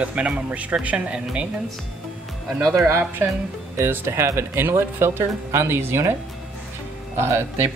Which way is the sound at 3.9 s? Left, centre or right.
Right.